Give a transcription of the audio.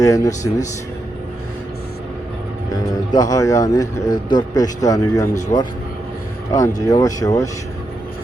Beğenirsiniz. Daha yani 4-5 tane üyemiz var. Anca yavaş yavaş.